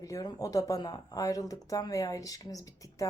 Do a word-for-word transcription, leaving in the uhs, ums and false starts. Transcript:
Biliyorum. O da bana ayrıldıktan veya ilişkimiz bittikten.